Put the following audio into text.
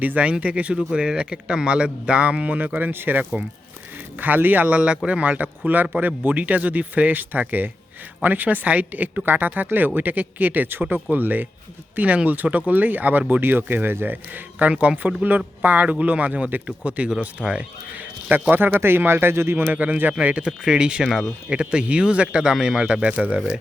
Design থেকে শুরু করে এক একটা মালের দাম মনে করেন সেরকম। খালি আল্লাহ আল্লাহ করে মালটা খোলার পরে বডিটা যদি ফ্রেশ থাকে, অনেক সময় সাইড একটু কাটা থাকলে ওইটাকে কেটে ছোট করলে, 3 আঙ্গুল ছোট করলেই আবার বডি ওকে হয়ে যায়। কারণ কমফোর্টগুলোর পাড়গুলো মাঝে মধ্যে একটু ক্ষতিগ্রস্ত হয়। তা কথার কথা, এই মালটায় যদি মনে করেন যে আপনার এটা তো ট্রেডিশনাল, এটা তো হিউজ একটা দামে এই মালটা বেচা যাবে।